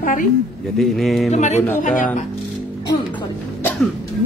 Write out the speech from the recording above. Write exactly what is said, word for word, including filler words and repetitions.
Hari? Jadi ini Kemarin menggunakan Sorry.